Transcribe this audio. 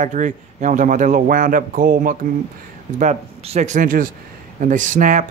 You know I'm talking about that little wound up coil, it's about 6 inches, and they snap.